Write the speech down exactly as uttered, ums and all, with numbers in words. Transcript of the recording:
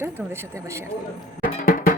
তোমাদের সাথে আবার শেয়ার করবো।